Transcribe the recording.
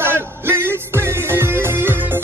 Lead speed.